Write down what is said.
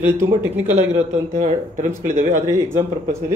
ಇದರಲ್ಲಿ ತುಂಬ ಟೆಕ್ನಿಕಲ್ ಆಗಿರತಂತಹ ಟರ್ಮ್ಸ್ಗಳಿದ್ದಾವೆ, ಆದರೆ ಎಕ್ಸಾಮ್ ಪರ್ಪಸಲ್ಲಿ.